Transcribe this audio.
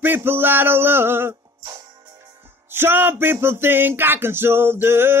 People out of love. Some people think I can solve them.